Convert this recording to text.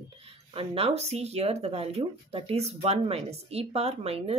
And now see here the value, that is 1 minus e power minus.